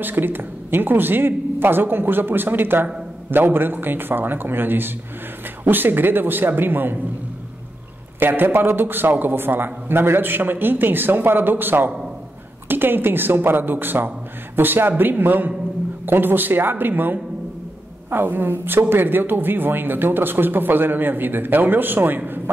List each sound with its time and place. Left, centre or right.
0.0 s speech: right
8.2 s speech: right